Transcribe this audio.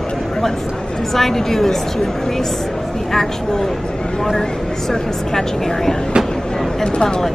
And what it's designed to do is to increase the actual water surface catching area and funnel it.